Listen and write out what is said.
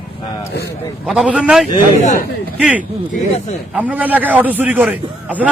কথা বোঝেন নাই কি? আপনার এলাকায় অটো চুরি করে আছে না?